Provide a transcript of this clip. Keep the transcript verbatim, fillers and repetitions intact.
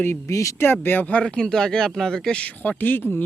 বিষটা ব্যবহার কিন্তু আগে আপনাদেরকে সঠিক।